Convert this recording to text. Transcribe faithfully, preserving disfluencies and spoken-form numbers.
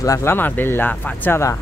Las lamas de la fachada.